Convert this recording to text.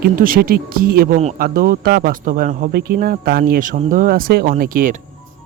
কিন্তু সেটি কী এবং আদৌ তা বাস্তবায়ন হবে কিনা তা নিয়ে সন্দেহ আছে অনেকের।